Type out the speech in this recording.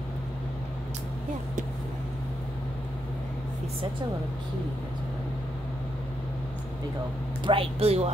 Yeah. He's such a little cutie, this one. Big old bright blue